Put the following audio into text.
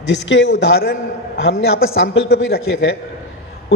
जिसके उदाहरण हमने यहाँ पर सैंपल पे भी रखे थे।